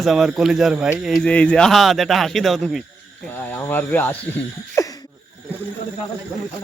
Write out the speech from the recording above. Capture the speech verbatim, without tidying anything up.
আমার কলিজার ভাই, এই যে এই যে, আহা, একটা হাসি দাও তুমি। ভাই আমার যে হাসি।